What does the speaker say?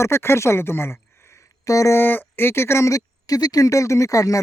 रुपये खर्च आला तुम्हाला. तर एक एकरामध्ये किती क्विंटल तुम्ही काढणार?